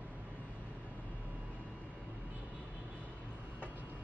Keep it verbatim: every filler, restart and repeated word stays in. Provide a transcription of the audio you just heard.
(no speech)